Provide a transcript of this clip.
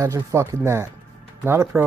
Imagine fucking that. Not a pro.